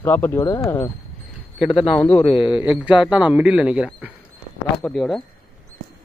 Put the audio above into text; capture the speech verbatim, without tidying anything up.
ப்ராப்பர்ட்டியோட கிட்டத்தட்ட நான் வந்து ஒரு எக்ஸாக்டாக நான் மிடில் நிற்கிறேன் ப்ராப்பர்ட்டியோட.